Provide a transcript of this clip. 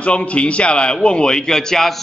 钟停下来，问我一个加。